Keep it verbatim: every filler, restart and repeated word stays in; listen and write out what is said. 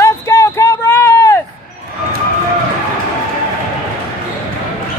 Let's go, Cobras!